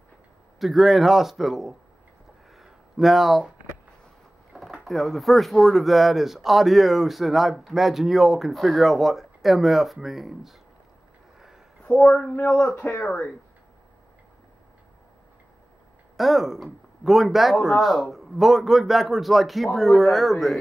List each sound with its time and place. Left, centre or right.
0.6 s speech: centre
2.5 s a sound: centre
4.5 s speech: centre
11.8 s speech: left
12.6 s speech: left
16.2 s speech: centre